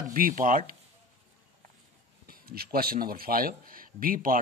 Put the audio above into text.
B part, یہِ چھُ question number 5، B part.